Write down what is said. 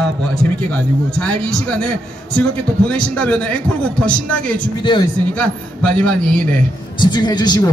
뭐 재밌게가 아니고 잘 이 시간을 즐겁게 또 보내신다면 앵콜곡 더 신나게 준비되어 있으니까 많이 많이 네, 집중해 주시고.